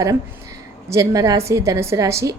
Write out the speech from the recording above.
జన్మరాశి ధనుసు రాశి.